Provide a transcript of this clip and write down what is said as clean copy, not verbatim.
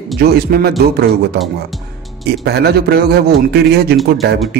जो इसमें मैं दो प्रयोग बताऊंगा। पहला जो प्रयोग है वो उनके लिए है जिनको डायबिटीज।